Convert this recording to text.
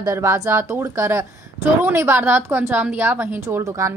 दरवाजा तोड़कर चोरों ने वारदात को अंजाम दिया। वहीं चोर दुकान।